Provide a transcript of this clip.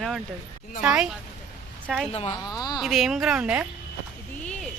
ఉంటుంది. సాయి, సాయి, ఇది ఏం గ్రౌండే? ఇది.